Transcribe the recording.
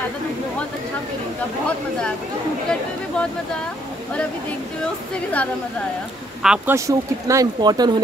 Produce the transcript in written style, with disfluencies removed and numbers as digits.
था तो बहुत अच्छा फीलिंग था, बहुत मज़ा आया मुझे शूट करते हुए भी बहुत मज़ा आया और अभी देखते हुए उससे भी ज़्यादा मज़ा आया। आपका शो कितना इम्पोर्टेंट होने